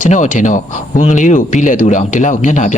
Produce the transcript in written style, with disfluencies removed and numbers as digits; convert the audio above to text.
ကျွန်တော်အထင်တော့ဝန်ကလေးတို့ပြီးလက်သူတောင်ဒီလောက်မျက်နှာပြ